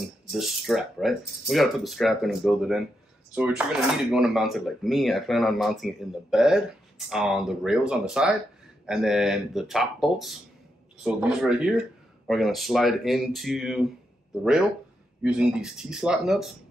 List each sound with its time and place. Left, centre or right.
0.3 s speech: centre
15.2 s speech: centre